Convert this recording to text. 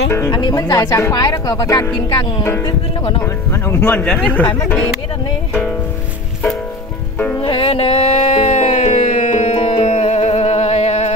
Ăn ꞌnị ꞌmắn giải sảng khoái đó ꞌcọ ꞌva càng kin càng tứt ꞌcứn đó ꞌcọ ꞌnọ. ꞌMắn au ꞌmuôn chứ. Kin phải ꞌmắn mê mết ăn ꞌnị. Nê, nê.